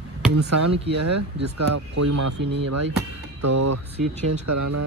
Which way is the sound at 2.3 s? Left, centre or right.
Right.